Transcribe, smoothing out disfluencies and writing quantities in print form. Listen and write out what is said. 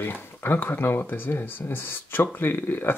I don't quite know what this is. This is chocolate. I